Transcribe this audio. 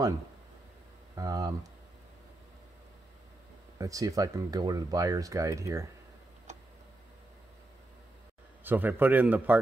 Let's see if I can go to the buyer's guide here. So if I put in the part